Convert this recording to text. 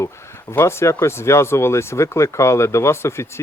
Вас якось зв'язувались, викликали, до вас офіційно.